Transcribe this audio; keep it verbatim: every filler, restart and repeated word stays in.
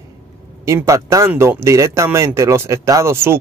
Impactando directamente los estados.